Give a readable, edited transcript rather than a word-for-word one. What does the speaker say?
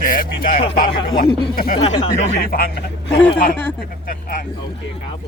แหมมีได้ครับฟังอยู่ทุกวัน พี่น้องมีฟังนะผมก็ฟังข้างๆ โอเคครับ